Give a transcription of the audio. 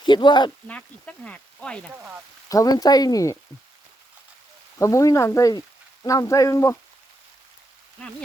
คิดว่า หนักอีกต่างหากอ้อยน่ะ ถ้ามันใส่นี่ ถ้าบ่มีน้ำใส่ น้ำใส่มันบ่ น้ำอี